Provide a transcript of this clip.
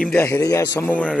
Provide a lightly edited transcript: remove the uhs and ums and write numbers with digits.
টিমটা হেরে যাওয়ার সম্ভাবনা।